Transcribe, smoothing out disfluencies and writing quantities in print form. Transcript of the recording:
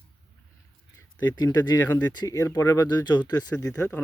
তো এই তিনটা জিনিস এখন দিচ্ছি। এরপরের বার যদি চতুর্থ স্প্রে দিতে হয় তখন।